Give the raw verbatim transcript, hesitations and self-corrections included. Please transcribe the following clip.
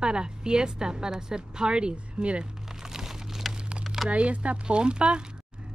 Para fiesta, para hacer parties. Miren, trae esta pompa.